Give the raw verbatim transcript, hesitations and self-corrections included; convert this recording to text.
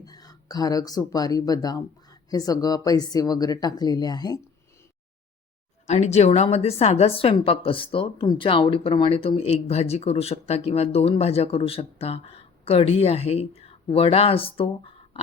खारक, सुपारी, बदाम हे सगळं पैसे वगैरे टाकलेले आहे. आणि जेवणामध्ये साधाच स्वयंपाक असतो. तुमच्या आवडीप्रमाणे तुम्ही एक भाजी करू शकता किंवा दोन भाज्या करू शकता. कढी आहे, वडा असतो.